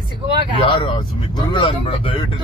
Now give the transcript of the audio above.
ಸಿಗುವಾಗ ಯಾರು ಸುಮ್ಮನೆ ಗುರುಗಳು ಅನ್ಬೇಡ ದಯವಿಟ್ಟು.